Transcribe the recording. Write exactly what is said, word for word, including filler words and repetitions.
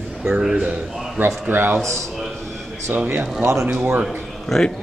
Bird, a ruffed grouse. So yeah, a lot of new work. Right.